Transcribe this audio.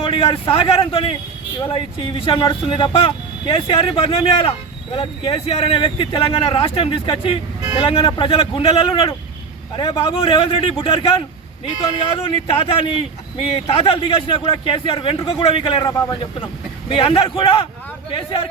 మోడీ గారి సహకారంతో ఇవాళ ఈ విషయం నడుస్తుంది తప్ప కేసీఆర్ని బద్నాం చేయాలా? ఇవాళ కేసీఆర్ అనే వ్యక్తి తెలంగాణ రాష్ట్రం తీసుకొచ్చి తెలంగాణ ప్రజల గుండెలలో ఉన్నాడు. అరే బాబు రేవంత్ రెడ్డి బుడ్డర్ ఖాన్, నీతో కాదు నీ తాత మీ తాతలు దిగచ్చినా కూడా కేసీఆర్ వెంట్రుక కూడా వీకలేరురా బాబు అని చెప్తున్నాం. మీ అందరు కూడా కేసీఆర్.